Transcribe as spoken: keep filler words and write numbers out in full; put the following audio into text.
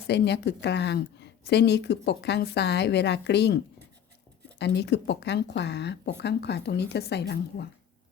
เส้นนี้คือกลาง เส้นนี้คือปกข้างซ้ายเวลากลิ้ง อันนี้คือปกข้างขวา ปกข้างขวาตรงนี้จะใส่รังห่วง